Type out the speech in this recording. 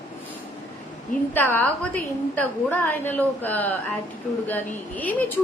ఇంత కాకపోతే ఇంత కూడా ఆయనలో ఒక యాటిట్యూడ్ కానీ ఏమీ.